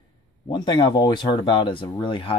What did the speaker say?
One thing I've always heard about as a really high